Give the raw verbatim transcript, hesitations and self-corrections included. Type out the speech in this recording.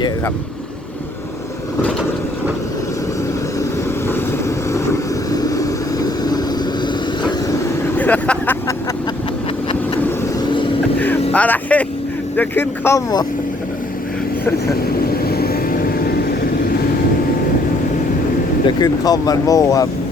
เยอะครับ อะไร จะขึ้นคอมเหรอ จะขึ้นคอมมันโม่ครับ